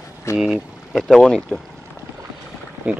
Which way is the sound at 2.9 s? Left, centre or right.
Right.